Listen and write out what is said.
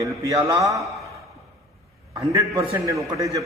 గెలిపియాలా. 100% నేను ఒకటే.